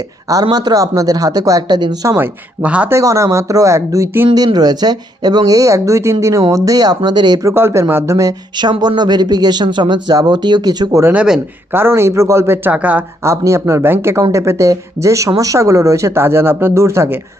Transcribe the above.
আর মাত্র আপনাদের হাতে কয়েকটা দিন সময়, হাতে গোনা মাত্র 1, 2, 3 দিন রয়েছে এবং এই 1, 2, 3 দিনের মধ্যেই আপনাদের এই প্রকল্পের মাধ্যমে সম্পূর্ণ ভেরিফিকেশন সমেত যাবতীয় কিছু করে নেবেন। কারণ এই প্রকল্পের টাকা আপনি আপনার ব্যাংক অ্যাকাউন্টে পেতে যে সমস্যাগুলো রয়েছে তা যেন আপনার দূর থাকে।